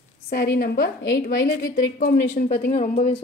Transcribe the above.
Saree number 8, violet with red combination பார்த்தீங்கன்னா ரொம்பவே.